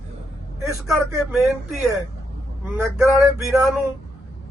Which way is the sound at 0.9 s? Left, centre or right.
Centre.